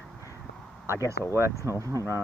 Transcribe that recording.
I guess it works in the long run.